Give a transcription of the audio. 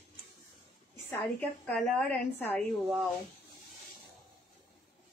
Sari का colour and sari wow.